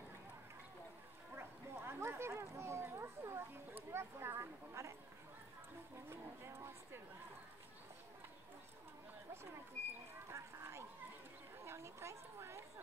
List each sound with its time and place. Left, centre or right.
1.3 s speech: right
6.0 s speech: right
10.3 s speech: right
11.6 s a sound: right